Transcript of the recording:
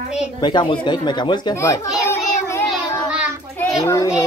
Como é que é a música aí? Como é que é a música? Vai.